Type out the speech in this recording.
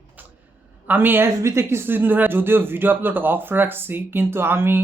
আমি এফবিতে কিছুদিন ধরে যদিও video upload of রাখছি, কিন্তু আমি